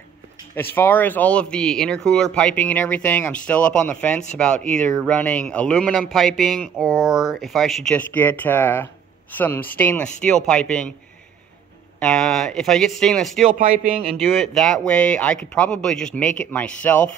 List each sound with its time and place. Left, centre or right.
0.6 s a man's voice: centre
12.0 s a man's voice: centre
13.5 s a man's voice: right
14.1 s a man's voice: centre